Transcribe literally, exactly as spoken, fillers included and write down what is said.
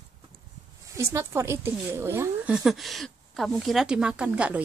It's not for eating ya. Kamu kira dimakan nggak lo?